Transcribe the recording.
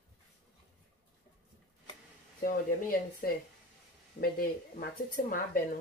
Sɛ deɛ meyɛ ne sɛ mede matete m'abɛ no.